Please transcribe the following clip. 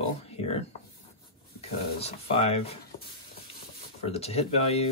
Here, because 5 for the to hit value.